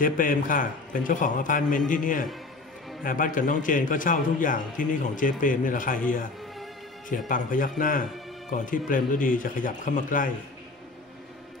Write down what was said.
เจ๊เปรมค่ะ เป็นเจ้าของอพาร์ตเมนต์ที่เนี่ย แอร์บัสกับน้องเจนก็เช่าทุกอย่างที่นี่ของเจ๊เปรมเนี่ยแหละค่ะเฮีย เสี่ยปังพยักหน้าก่อนที่เปรมฤดีจะขยับเข้ามาใกล้